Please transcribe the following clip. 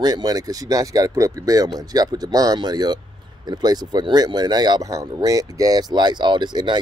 Rent money, because now she got to put up your bail money. She got to put your bond money up in the place of fucking rent money. Now y'all behind the rent, the gas, lights, all this, and now